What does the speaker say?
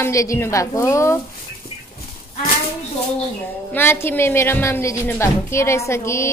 मामले दिनुभएको, माथि मेमे र मामले दिनुभएको के रहेछ?